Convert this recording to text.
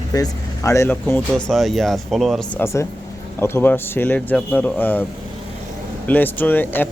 Page 2.5 লক্ষ মতো followers আছে। অথবা শেলের যে আপনার প্লে স্টোরে অ্যাপ।